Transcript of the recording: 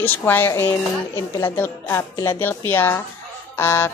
Square in Philadelphia.